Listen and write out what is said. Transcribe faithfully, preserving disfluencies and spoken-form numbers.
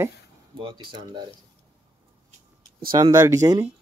बहुत ही शानदार है। शानदार डिजाइन है।